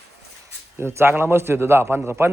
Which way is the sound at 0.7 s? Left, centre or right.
Centre.